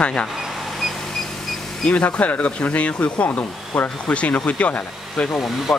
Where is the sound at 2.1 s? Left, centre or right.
Left.